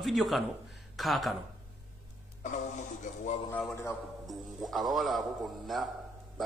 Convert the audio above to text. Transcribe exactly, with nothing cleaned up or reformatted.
Vidiyo kano kaakano. Omwana w'omuddugavu wabonaabonera ku ddungu, abawala abo bonna.